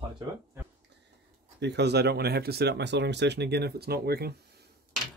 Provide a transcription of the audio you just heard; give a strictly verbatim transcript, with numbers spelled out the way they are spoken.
Apply to it, because I don't want to have to set up my soldering station again if it's not working.